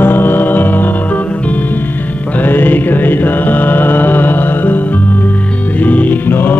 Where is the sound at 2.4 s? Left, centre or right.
Left.